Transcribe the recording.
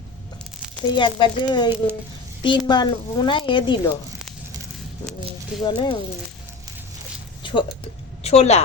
সেই একবার যে ওই তিনবার মনে হয় এ দিল, কী বলে, ছোলা।